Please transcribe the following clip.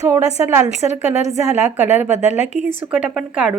थोडासा लालसर कलर झाला, कलर बदलला की ही सुकट आपण काढून.